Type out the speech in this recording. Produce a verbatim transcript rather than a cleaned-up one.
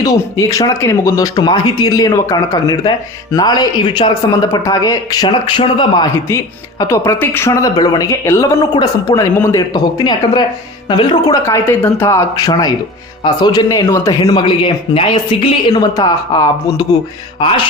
ಇದು ಈ ಕ್ಷಣಕ್ಕೆ ನಿಮಗೊಂದಷ್ಟು ಮಾಹಿತಿ ಇರಲಿ ಎನ್ನುವ ಕಾರಣಕ್ಕಾಗಿ ನೀಡಿದೆ. ನಾಳೆ ಈ ವಿಚಾರಕ್ಕೆ ಸಂಬಂಧಪಟ್ಟ ಹಾಗೆ ಕ್ಷಣ ಕ್ಷಣದ ಮಾಹಿತಿ ಅಥವಾ ಪ್ರತಿ ಕ್ಷಣದ ಬೆಳವಣಿಗೆ ಎಲ್ಲವನ್ನೂ ಕೂಡ ಸಂಪೂರ್ಣ ನಿಮ್ಮ ಮುಂದೆ ಇಡ್ತಾ ಹೋಗ್ತೀನಿ. ಯಾಕಂದ್ರೆ ನಾವೆಲ್ಲರೂ ಕೂಡ ಕಾಯ್ತಾ ಇದ್ದಂತಹ ಕ್ಷಣ ಇದು. ಆ ಸೌಜನ್ಯ ಎನ್ನುವಂಥ ಹೆಣ್ಣುಮಗಳಿಗೆ ನ್ಯಾಯ ಸಿಗಲಿ ಎನ್ನುವಂತಹ ಆ ಒಂದು ಆಶೆ.